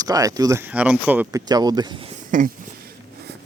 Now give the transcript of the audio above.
Скають люди ранкове пиття води.